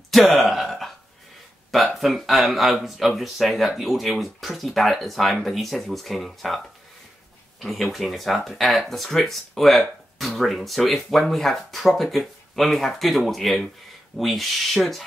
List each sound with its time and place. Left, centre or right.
0.1 s a sound: centre
2.0 s speech: centre
7.6 s speech: centre